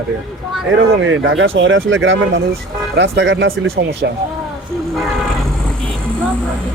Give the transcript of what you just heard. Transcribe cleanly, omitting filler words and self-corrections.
এরকমই ঢাকা শহরে আসলে গ্রামের মানুষ রাস্তাঘাট না চিনলে সমস্যা।